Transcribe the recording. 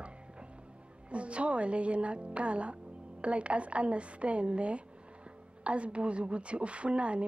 Zithole yena kuqala, like, as understand, azibuze ukuthi ufunani.